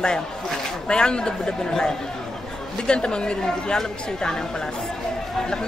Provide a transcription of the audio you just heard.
Ndayam te yàlla na dëbb dëbb na ndayam diggante mag Médoune Diouf, yàlla bu ci seytaane am place ndax.